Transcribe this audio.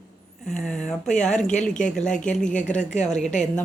அப்போ யாரும் கேள்வி கேட்கல. கேள்வி கேட்குறதுக்கு அவர்கிட்ட எந்த